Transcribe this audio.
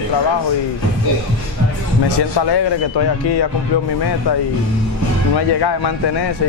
Trabajo y me siento alegre que estoy aquí, ya cumplió mi meta y no es llegar, es mantenerse.